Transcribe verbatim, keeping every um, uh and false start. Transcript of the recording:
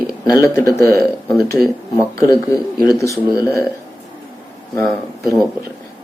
நல்ல திட்டத்தை வந்துட்டு மக்களுக்கு எடுத்து சொல்வதில் நான் பெருமைப்படுறேன்.